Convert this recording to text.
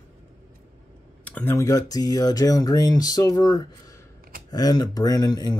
And then we got the Jalen Green silver and Brandon Ingram.